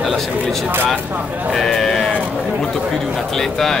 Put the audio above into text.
Alla semplicità, è molto più di un atleta.